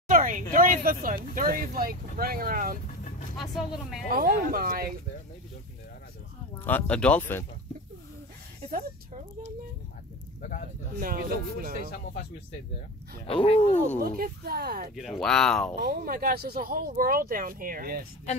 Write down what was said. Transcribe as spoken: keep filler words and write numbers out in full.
Dory. Dory's this one. Dory's like running around. I saw a little man. Oh my. Uh, a dolphin. Is that a turtle down there? No, that's We will stay. no. Some of us will stay there. Ooh. Oh, look at that. Wow. Oh my gosh, there's a whole world down here. Yes. And